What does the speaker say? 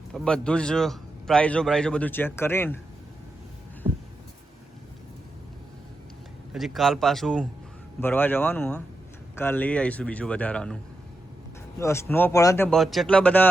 બધું જ પ્રાઇઝો બ્રાઇઝો બધું ચેક કરીને હજી કાલ પાછું ભરવા જવાનું. હા, કાલ લઈ આવીશું બીજું વધારાનું. સ્નો પડે તે કેટલા બધા.